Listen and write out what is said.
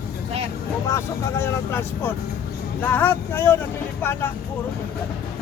Sir, pumasok ka ngayon ng transport. Lahat ngayon naglilipana, puro illegal.